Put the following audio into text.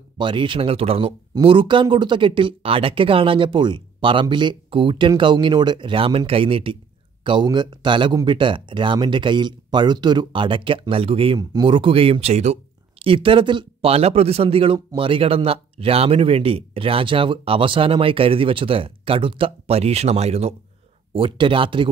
പരീക്ഷണങ്ങൾ തുടർന്നു. മുറുക്കാൻ കൊടുത്ത കെട്ടിൽ അടയ്ക്ക കാണാഞ്ഞപ്പോൾ പറമ്പിലെ കൂറ്റൻ കവുങ്ങിനോട് രാമൻ കൈനീട്ടി. കവുങ്ങ് തലകുമ്പിട്ട് രാമന്റെ കയ്യിൽ പഴുത്തൊരു അടയ്ക്ക നൽകുകയും മുറുക്കുകയും ചെയ്തു. ഇത്തരത്തിൽ പല പ്രതിസന്ധികളും മറികടന്ന രാമനുവേണ്ടി രാജാവ് അവസാനമായി കരുതിവച്ചത് കടുത്ത പരീക്ഷണമായിരുന്നു. ഒറ്റ രാത്രി.